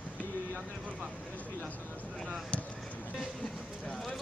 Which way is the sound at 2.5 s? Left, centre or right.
Left.